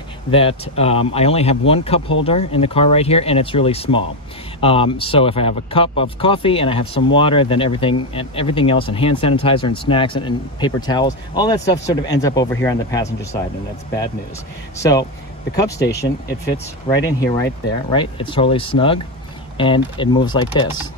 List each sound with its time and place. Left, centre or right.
0.3 s speech: centre
14.8 s speech: centre
15.8 s speech: left
16.8 s speech: centre